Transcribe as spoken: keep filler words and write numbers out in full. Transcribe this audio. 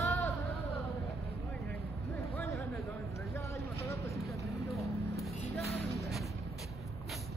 前に入んないとダメですね。いやー、今下がった瞬間自分でも気があるんだよ。